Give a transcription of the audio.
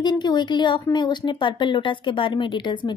दिन की weekly off में उसने पर्पल लोटस के बारे में डिटेल्स में।